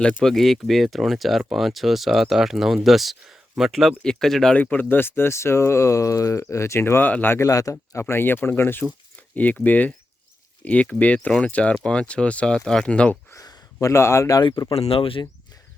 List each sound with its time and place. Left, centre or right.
0.0 s speech: centre
4.5 s speech: centre
7.3 s speech: left; by 13.1 s centre
13.8 s speech: left
14.4 s speech: left